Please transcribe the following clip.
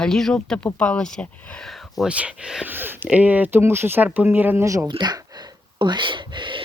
Жовта попалася. Ось. Тому що серпоміра не жовта. Ось.